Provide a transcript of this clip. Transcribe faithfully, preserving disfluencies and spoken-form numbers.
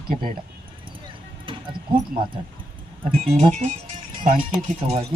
ಬೇಡ, ಅದು ಕೂತ್ ಮಾತಾಡ್ತೀವಿ. ಅದಕ್ಕೆ ಇವತ್ತು ಸಾಂಕೇತಿಕವಾಗಿ.